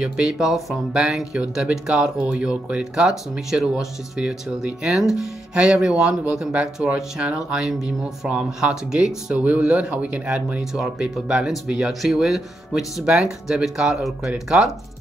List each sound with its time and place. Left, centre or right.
0.0 s speech: centre